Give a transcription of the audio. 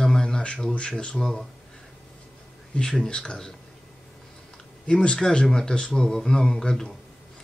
Самое наше лучшее слово еще не сказано. И мы скажем это слово в новом году.